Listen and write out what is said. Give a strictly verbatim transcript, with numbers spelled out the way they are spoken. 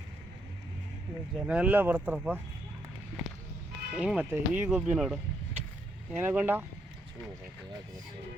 ಜನ ಎಲ್ಲ ಬರ್ತಾರಪ್ಪ. ಹೆಂಗೆ ಮತ್ತೆ ಈ ಗುಬ್ಬಿ ನೋಡು, ಏನಾಗೊಂಡ. ಸುಮ್ಮನೆ ಯಾಕೆ?